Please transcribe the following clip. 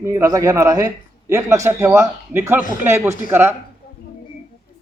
मी रजा घेणार आहे. एक लक्षात ठेवा, निखळ कुठल्याही गोष्टी करा.